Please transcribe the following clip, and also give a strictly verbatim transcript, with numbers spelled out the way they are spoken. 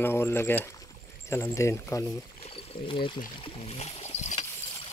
और लगे चल हम दे निकालूंगा। एक मिनट।